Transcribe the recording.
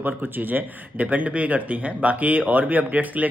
ऊपर कुछ चीज़ें डिपेंड भी करती हैं। बाकी और भी अपडेट्स के लिए।